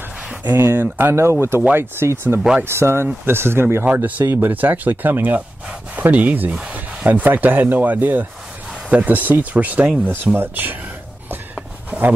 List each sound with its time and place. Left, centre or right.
0.4 s speech: right
3.8 s speech: right